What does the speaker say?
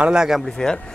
Analogue amplifier.